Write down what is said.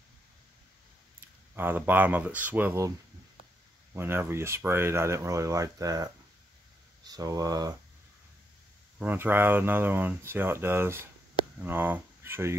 The bottom of it swiveled whenever you sprayed. I didn't really like that. So we're gonna try out another one, see how it does, and I'll show you.